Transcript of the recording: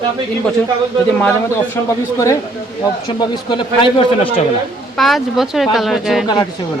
3 বছর। যদি মাঝে মাঝে অপশন ভাবে ইউজ করে, অপশন ভাবে ইউজ করলে 5 ইয়ার্স নষ্ট হবে না। 5 বছরের colour guarantee. Colour কিছু হবে না।